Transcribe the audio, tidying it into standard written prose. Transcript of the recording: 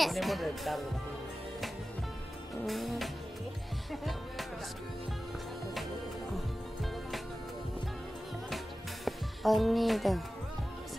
Oh, ini tuh.